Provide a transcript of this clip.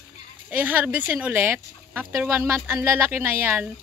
Eh, harvestin ulit. After 1 month, ang lalaki na yan.